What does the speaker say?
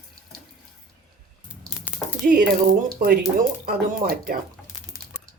ജീരകവും പൊരിഞ്ഞു, അതും മാറ്റാം.